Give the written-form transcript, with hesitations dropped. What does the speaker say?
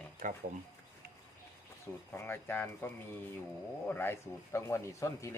ครับผม สูตรของอาจารย์ก็มีอยู่หลายสูตรตั้งวันนี้ส้นที่